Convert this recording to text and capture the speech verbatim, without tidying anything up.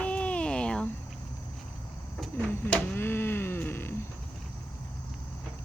ว อือหือ